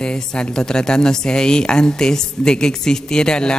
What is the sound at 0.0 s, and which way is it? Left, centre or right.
A man's voice, centre.